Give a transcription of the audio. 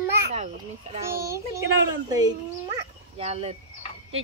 ក្តៅមានក្តៅ មានក្តៅដល់បន្តិច យ៉ាលិត។